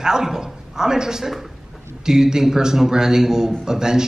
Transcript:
Valuable. I'm interested. Do you think personal branding will eventually